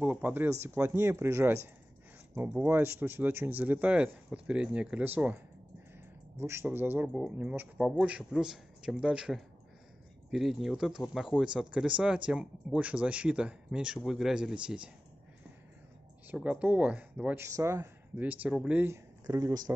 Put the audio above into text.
Было подрезать и плотнее прижать, но бывает, что сюда что-нибудь залетает под переднее колесо. Лучше, чтобы зазор был немножко побольше. Плюс, чем дальше передний вот этот вот находится от колеса, тем больше защита, меньше будет грязи лететь. Все готово. 2 часа, 200 рублей. Крылья установлены.